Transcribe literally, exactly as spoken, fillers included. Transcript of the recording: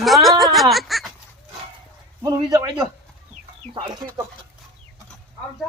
હા, મને ઉઈ જવા દો. ચાલશે તો.